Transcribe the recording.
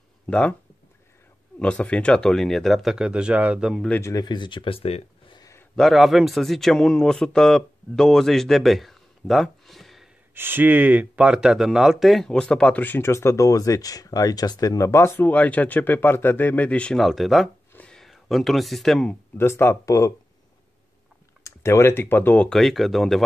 Da? Nu o să fie niciodată o linie dreaptă, că deja dăm legile fizice peste. Dar avem, să zicem, un 120 dB, da? Și partea de înalte, 145-120, aici se termină basul, aici începe partea de medii și înalte, da? Într-un sistem de ăsta, teoretic pe două căi, că de undeva.